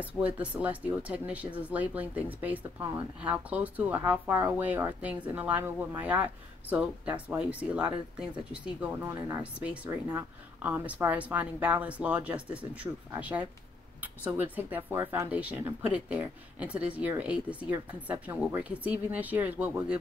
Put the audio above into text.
That's what the celestial technicians is labeling things based upon. How close to or how far away are things in alignment with Maat. So that's why you see a lot of the things that you see going on in our space right now, as far as finding balance, law, justice, and truth. Ashe. So we'll take that forward foundation and put it there into this year of 8, this year of conception. What we're conceiving this year is what we'll give.